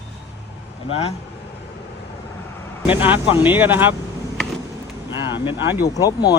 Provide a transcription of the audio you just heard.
เห็นไหม เม็ดอาร์คฝั่งนี้กันนะครับ เม็ดอาร์คอยู่ครบหมด